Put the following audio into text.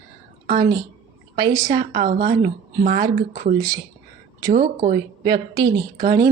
અને પૈસા આવવાનો માર્ગ ખુલશે. જો કોઈ વ્યક્તિને ઘણી